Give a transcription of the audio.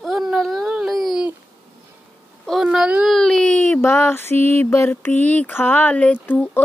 ओ नल्ली, ओ नल्ली, बासी बर्फी खा ले तू।